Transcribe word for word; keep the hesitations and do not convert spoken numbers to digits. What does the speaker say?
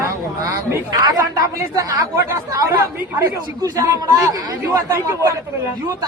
మీకు నాకు డబ్బులు ఇస్తే నాకు ఓటేస్తావురా? అరే సిగ్గు శరం కూడా. యువత మొత్తం యూత్.